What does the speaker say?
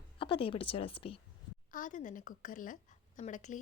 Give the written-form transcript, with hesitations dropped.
അപ്പോൾ അതേ പിടിച്ച റെസിപ്പി. ആദ്യം തന്നെ കുക്കറിൽ നമ്മുടെ ക്ലീൻ